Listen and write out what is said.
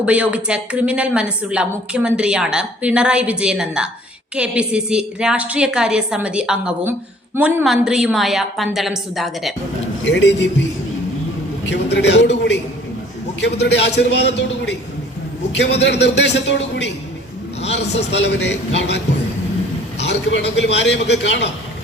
ഉപയോഗിച്ച ക്രിമിനൽ മനസ്സുള്ള മുഖ്യമന്ത്രിയാണ് പിണറായി വിജയനെന്ന് KPCC രാഷ്ട്രീയകാര്യ സമിതി അംഗവും മുൻ മന്ത്രിയുമായ പന്തളം സുധാകരൻ. ADGP മുഖ്യമന്ത്രിയുടെ ആശീർവാദത്തോടുകൂടി, മുഖ്യമന്ത്രിയുടെ നിർദ്ദേശത്തോടുകൂടി RSS തലവനെ കാണാൻ പോയത്. ആർക്ക് വേണമെങ്കിലും ആരെയുമൊക്കെ കാണാം.